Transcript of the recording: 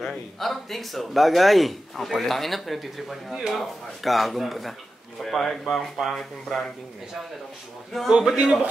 I don't think so. Bagay. Ang kulit. Tangina, pinagtitripan niya. Kagong puta. Papayag ba ang pangit yung branding eh? Oh, ba't di niyo?